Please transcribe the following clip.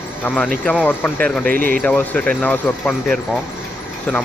நம்ம நிற்காம ஒர்க் பண்ணிட்டே இருக்கோம். Daily 8 hours 10 hours work பண்ணிட்டே இருக்கோம். ஸோ நம்ம